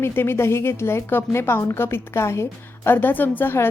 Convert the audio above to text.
इथे मी दही घेतलंय, कपने 0.75 कप इतका आहे. अर्धा चमचा हळद.